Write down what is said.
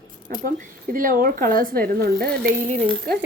അപ്പം ഇതിലെ all colours വരുന്നുണ്ട്. ഡെയിലി നിങ്ങൾക്ക്.